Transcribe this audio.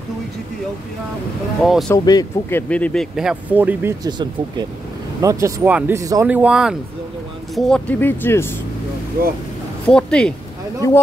2 weeks Ethiopia. Oh, so big. Phuket, very big. They have 40 beaches in Phuket. Not just one. This is only one. 40 beaches. 40. You